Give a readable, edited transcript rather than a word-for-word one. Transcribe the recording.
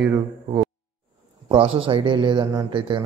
మీరు process idea లేదన్నట్టయితే.